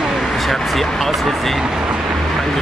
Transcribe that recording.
Ich habe sie aus Versehen.